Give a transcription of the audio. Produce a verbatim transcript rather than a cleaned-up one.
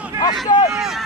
Austin!